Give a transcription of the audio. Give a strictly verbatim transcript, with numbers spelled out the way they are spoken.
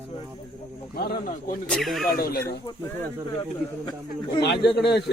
मारा ना, कोण काढवलं ना माझ्याकडे.